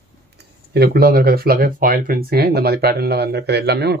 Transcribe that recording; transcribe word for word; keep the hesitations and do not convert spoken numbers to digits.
இதுக்குள்ளே வந்திருக்கிறது ஃபுல்லாகவே ஃபாயில் பிரிண்ட்ஸுங்க. இந்த மாதிரி பேட்டர்னில் வந்திருக்கிறது எல்லாமே உங்களுக்கு.